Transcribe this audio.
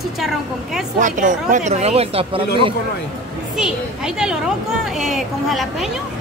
Chicharrón con queso, cuatro revueltas para mí. ¿Y loroco no hay? Sí, hay de loroco con jalapeño.